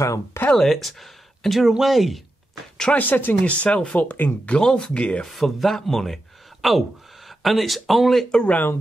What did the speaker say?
pellets and you're away. Try setting yourself up in golf gear for that money. Oh, and it's only around